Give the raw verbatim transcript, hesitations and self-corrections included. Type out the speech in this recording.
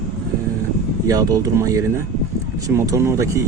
Ee, yağ doldurma yerine. Şimdi motorun oradaki